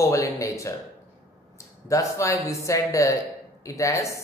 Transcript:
Covalent nature. That's why we said it as